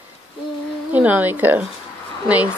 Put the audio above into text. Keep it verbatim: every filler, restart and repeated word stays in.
You know, like a nice.